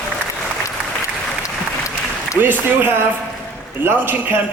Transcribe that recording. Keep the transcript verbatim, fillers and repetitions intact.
We still have the launching campaign.